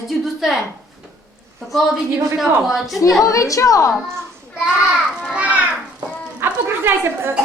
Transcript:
Дідусем. Такого ви дідуся хочете? Сніговичок. А покружляйся.